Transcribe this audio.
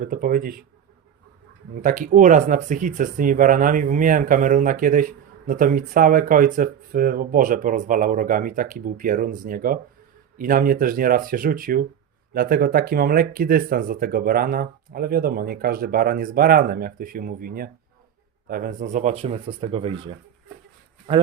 To powiedzieć, taki uraz na psychice z tymi baranami, bo miałem Kameruna kiedyś, no to mi całe kojce w oborze porozwalał rogami, taki był pierun z niego i na mnie też nieraz się rzucił, dlatego taki mam lekki dystans do tego barana, ale wiadomo, nie każdy baran jest baranem, jak to się mówi, nie? Tak więc no zobaczymy, co z tego wyjdzie. Ale